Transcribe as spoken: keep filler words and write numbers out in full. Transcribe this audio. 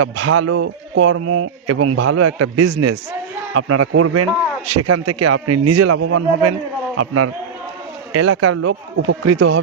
ভালো কর্ম এবং ভালো একটা বিজনেস আপনারা করবেন, সেখান থেকে আপনি নিজে লাভবান হবেন, আপনার এলাকার লোক উপকৃত হবে।